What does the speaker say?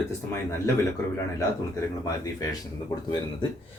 വ്യത്യസ്തമായി നല്ല വിലക്കുറവിലാണ് എല്ലാ തുണിത്തരങ്ങളും മാരുതി ഫാഷനിൽ നിന്ന് കൊടുത്തു വരുന്നത്.